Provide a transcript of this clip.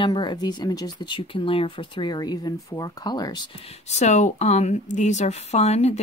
Number of these images that you can layer for 3 or even 4 colors. So these are fun.